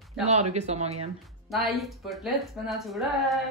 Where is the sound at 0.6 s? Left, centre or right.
Right.